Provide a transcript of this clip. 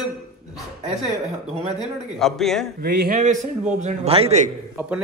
ऐसे होमे थे लड़के, अब भी हैं। वही हैं वे Saint bobs and भाई देख, अपने।